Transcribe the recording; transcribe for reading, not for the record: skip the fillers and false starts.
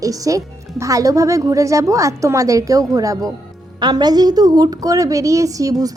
এসে ভালোভাবে ঘুরে যাব আর তোমাদেরকেও ঘোরাবো। আমরা যেহেতু হুট করে বেরিয়েছি, বুঝতে।